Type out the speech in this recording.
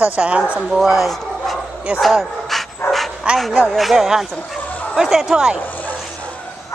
Such a handsome boy. Yes, sir. I know you're very handsome. Where's that toy?